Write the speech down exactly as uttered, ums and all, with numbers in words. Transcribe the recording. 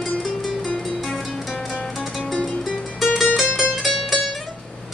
(no speech)